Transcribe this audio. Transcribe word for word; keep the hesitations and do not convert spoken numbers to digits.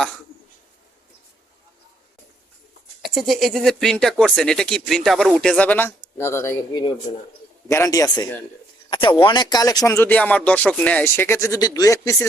আচ্ছা, যে এই যে যে প্রিন্টটা করছেন, এটা কি প্রিন্টটা আবার উঠে যাবে না? না দাদা, এগুলো প্রিন্ট উঠবে না। গ্যারান্টি আছে? Guarantee। আচ্ছা, অনেক কালেকশন যদি আমার দর্শক নেয়, সেক্ষেত্রে যদি দুই এক পিসের।